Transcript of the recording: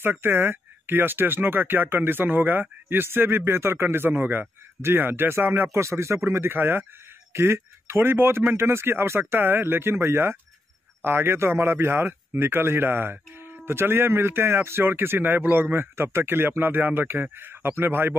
सकते हैं कि स्टेशनों का क्या कंडीशन होगा, इससे भी बेहतर कंडीशन होगा। जी हाँ, जैसा हमने आपको सतीशपुर में दिखाया कि थोड़ी बहुत मेंटेनेंस की आवश्यकता है, लेकिन भैया आगे तो हमारा बिहार निकल ही रहा है। तो चलिए मिलते हैं आपसे और किसी नए ब्लॉग में, तब तक के लिए अपना ध्यान रखें, अपने भाई।